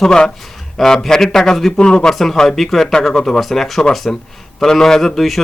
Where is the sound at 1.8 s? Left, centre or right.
Centre.